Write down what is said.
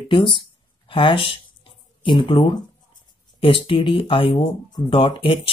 Directives hash include stdio.h.